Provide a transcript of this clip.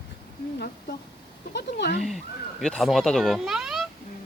맛있다. 똑같은 거야. 이게 다 녹았다 저거.